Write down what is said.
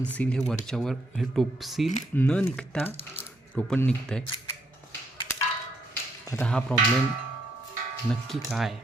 Seal हे वरच्यावर, हे टोपसील न निघता टोपण निघतं आहे. आता हा प्रॉब्लेम नक्की काय?